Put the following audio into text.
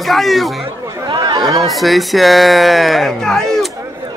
Caiu! Eu não sei se é.